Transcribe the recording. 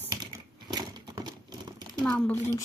Ben bulayım.